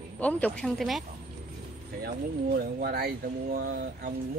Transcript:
40 cm. Thì ông muốn mua thì qua đây tao mua, ông.